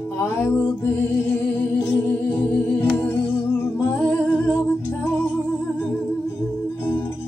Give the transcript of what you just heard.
I will build my love a tower.